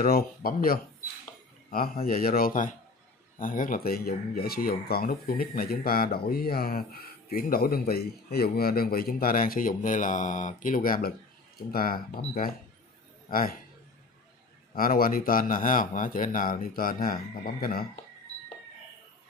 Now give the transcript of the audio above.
Zero, bấm vô. Đó, nó về zero thôi. Rất là tiện dụng, dễ sử dụng. Còn nút unit này chúng ta chuyển đổi đơn vị. Ví dụ đơn vị chúng ta đang sử dụng đây là kg lực, chúng ta bấm cái đây. Đó, nó qua Newton nè, thấy không? Đó, chữ N là Newton ha, ta bấm cái nữa.